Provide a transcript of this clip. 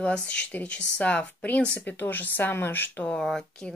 24 часа. В принципе, то же самое, что